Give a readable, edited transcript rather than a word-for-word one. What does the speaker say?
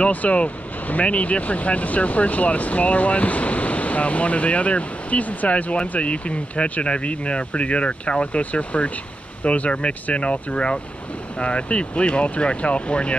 Also, many different kinds of surfperch, a lot of smaller ones. One of the other decent sized ones that you can catch and I've eaten are pretty good are calico surfperch. Those are mixed in all throughout, I believe all throughout California.